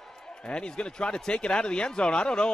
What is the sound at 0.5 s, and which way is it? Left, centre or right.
Speech, left.